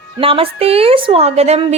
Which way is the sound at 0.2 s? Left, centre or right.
Right.